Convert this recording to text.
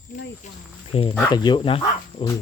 ไร่กว่า แพงนะแต่เยอะนะเออ